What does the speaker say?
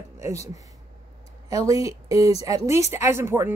Ellie is at least as important.